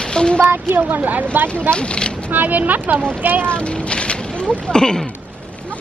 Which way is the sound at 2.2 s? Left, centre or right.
Right.